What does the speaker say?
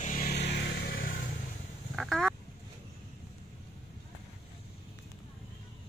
Kakak.